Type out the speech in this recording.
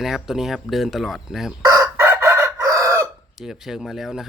นะครับตัวนี้ครับเดินตลอดนะครับ เจอกับเชิงมาแล้วนะ